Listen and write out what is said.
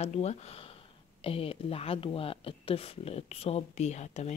لعدوى الطفل اتصاب بيها، تمام.